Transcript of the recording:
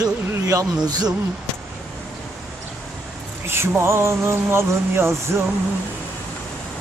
Yalnızım, pişmanım alın yazım.